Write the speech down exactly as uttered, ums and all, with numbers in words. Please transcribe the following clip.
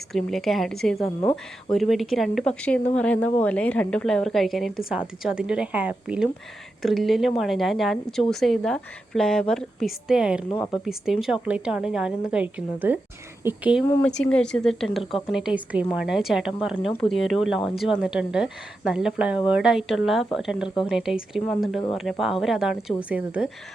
ഐസ്ക്രീമിലേക്ക് add ചെയ്ത് തന്നു. ഒരു വെടിക്ക് രണ്ട് പക്ഷി എന്ന് പറയുന്ന പോലെ രണ്ട് ഫ്ലേവർ കഴിക്കാനായിട്ട് സാധിച്ചു. അതിന്റെ ഒരു ഹാപ്പിയിലും ത്രില്ലിലുമാണ് ഞാൻ. ഞാൻ ചൂസ് ചെയ്ത ഫ്ലേവർ പിസ്തയായിരുന്നു. അപ്പോൾ പിസ്തയും ചോക്ലേറ്റാണ് ഞാനിന്ന് കഴിക്കുന്നത്. ഇക്കയും ഉമ്മച്ചിയും കഴിച്ചത് ടെൻഡർ കോക്കനട്ട് ഐസ്ക്രീമാണ്. ചേട്ടൻ പറഞ്ഞു പുതിയൊരു ലോഞ്ച് വന്നിട്ടുണ്ട്, നല്ല ഫ്ലേവേർഡായിട്ടുള്ള tender coconut ice cream വന്നിട്ടുണ്ടെന്ന് പറഞ്ഞപ്പോൾ അവരതാണ് ചൂസ് ചെയ്തത്.